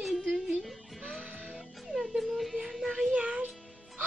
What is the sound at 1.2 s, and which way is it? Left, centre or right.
Music, right.